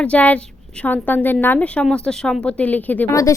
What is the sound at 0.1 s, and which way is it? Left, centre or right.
Speech, left.